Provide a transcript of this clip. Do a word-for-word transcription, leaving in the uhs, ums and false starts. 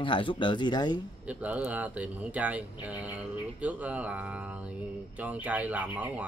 Anh Hải giúp đỡ gì đây? Giúp đỡ tìm con trai. À, lúc trước là cho con trai làm ở ngoài.